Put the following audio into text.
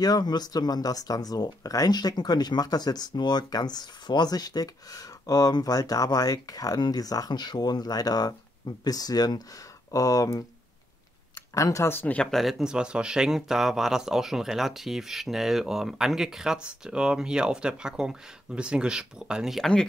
Hier müsste man das dann so reinstecken können. Ich mache das jetzt nur ganz vorsichtig, weil dabei kann die Sachen schon leider ein bisschen antasten. Ich habe da letztens was verschenkt, da war das auch schon relativ schnell angekratzt hier auf der Packung. So ein bisschen nicht angekratzt.